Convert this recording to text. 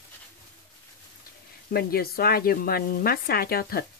Mình vừa xoa vừa mình massage cho thịt.